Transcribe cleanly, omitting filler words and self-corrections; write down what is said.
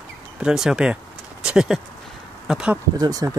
but don't sell beer. A pub that don't sell beer.